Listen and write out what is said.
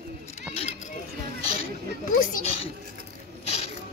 Pussy.